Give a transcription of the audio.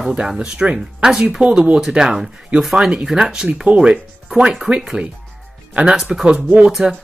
Down the string. As you pour the water down, you'll find that you can actually pour it quite quickly. And that's because water